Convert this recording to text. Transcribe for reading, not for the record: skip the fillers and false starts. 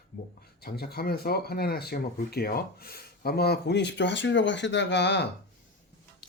뭐 장착하면서 하나하나씩 한번 볼게요. 아마 본인이 직접 하시려고 하시다가.